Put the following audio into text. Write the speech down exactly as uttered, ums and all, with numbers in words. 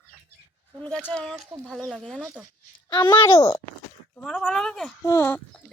ফুল গাছে আমার খুব ভালো লাগে জানো তো। আমারও। তোমারও ভালো লাগে? হুম।